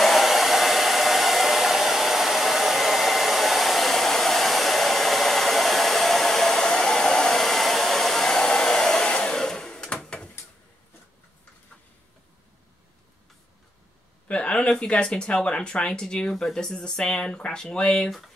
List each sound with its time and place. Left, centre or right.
0.0 s hair dryer: centre
9.9 s drawer open or close: centre
14.2 s speech: left